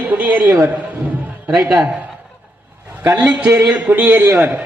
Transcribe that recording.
குடியேறியவர். ரைட்டா? கள்ளிச்சேரியில் குடியேறியவர்.